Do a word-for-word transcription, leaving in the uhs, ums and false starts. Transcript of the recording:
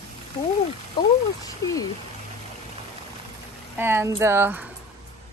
Oh, oh, she. And uh,